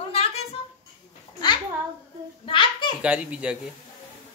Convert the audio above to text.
शिकारी बीजा के।